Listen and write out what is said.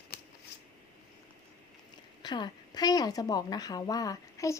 ค่ะไพ่อยากจะบอกนะคะว่าให้